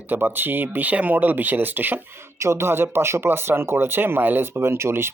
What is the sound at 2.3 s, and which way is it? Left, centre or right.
Speech, right.